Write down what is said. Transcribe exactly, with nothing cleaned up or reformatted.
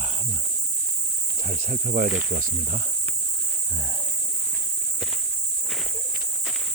한번 잘 살펴봐야 될 것 같습니다. 예.